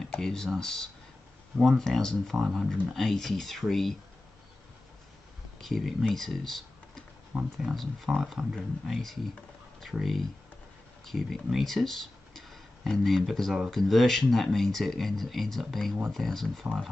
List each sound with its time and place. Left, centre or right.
0.2 s speech: centre
5.6 s speech: centre
7.3 s speech: centre
7.7 s speech: centre